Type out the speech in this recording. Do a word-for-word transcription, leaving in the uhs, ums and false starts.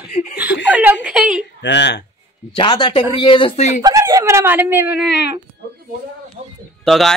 वो लोग गई। हाँ ज्यादा टिक रही है दोस्ती। पकड़ ये मेरा मालूम है मैंने। तो गाइस।